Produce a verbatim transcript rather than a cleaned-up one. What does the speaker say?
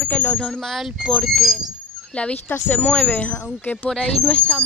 Que lo normal porque la vista se mueve, aunque por ahí no está.